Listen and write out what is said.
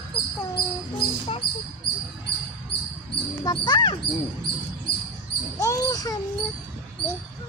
पापा। ये हम।